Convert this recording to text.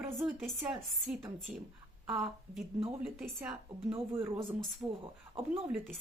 Сообразуйтеся з світом тім, а відновлюйтеся обновою розуму свого, обновлюйтеся.